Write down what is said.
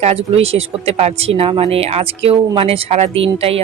কাজগুলোই শেষ করতে পারছি না। মানে আজকেও মানে সারা দিনটাই।